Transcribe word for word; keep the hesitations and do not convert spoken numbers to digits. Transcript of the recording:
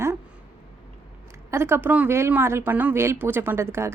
அதுக்கப்புறம் வேல்மாறல் பண்ணும் வேல் பூஜை பண்ணுறதுக்காக.